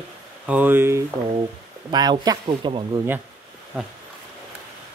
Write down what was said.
Hơi đồ bao chắc luôn cho mọi người nha. Đây.